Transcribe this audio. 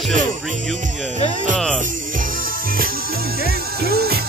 Reunion.